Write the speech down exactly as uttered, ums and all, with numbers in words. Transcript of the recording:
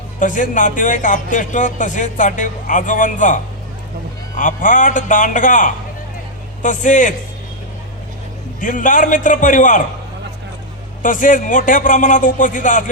तसेच नातेवाईक, आप्तेष्ट, तसेच चाटे आजोबांचा अफाट दांडगा तसेच दिलदार मित्र परिवार, तसेच मोठ्या प्रमाणात उपस्थित असले.